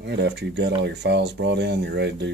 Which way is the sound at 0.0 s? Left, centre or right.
Right.